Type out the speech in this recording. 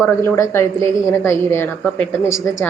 പുറകിലൂടെ കഴുത്തിലേക്ക് ഇങ്ങനെ കൈയിടുകയാണ്. അപ്പോൾ പെട്ടെന്ന് ഇഷിത.